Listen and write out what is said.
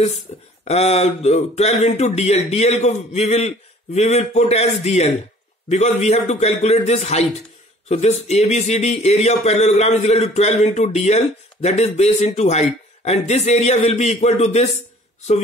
This 12 into dl. dl ko we will put as dl because we have to calculate this height. So this ABCD area of parallelogram is equal to 12 into dl, that is base into height, and this area will be equal to this. So